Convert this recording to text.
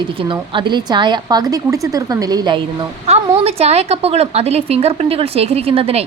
ഇരിക്കുന്നു. അതിലെ ചായ പകുതി കുടിച്ചു തീർത്ത നിലയിലായിരുന്നു. ആ 3 ചായക്കപ്പുകളും അതിലെ ഫിംഗർ പ്രിന്റുകൾ ശേഖരിക്കുന്നതിനായി.